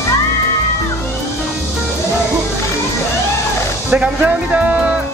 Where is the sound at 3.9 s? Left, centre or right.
Centre.